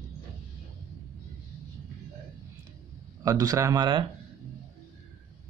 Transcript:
और दूसरा हमारा।